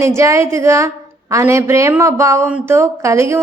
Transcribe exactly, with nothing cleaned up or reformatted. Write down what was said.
నిజాయితీగా అనే ప్రేమ భావంతో కలిగి.